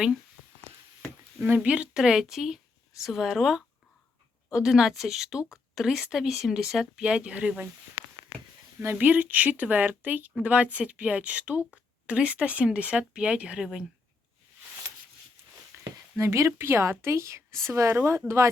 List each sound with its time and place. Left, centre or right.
1.5 s a woman's voice: centre
8.8 s a woman's voice: right
15.7 s a sound: right
16.1 s speech: right